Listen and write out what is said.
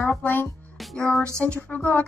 Aeroplane, your centrifugal.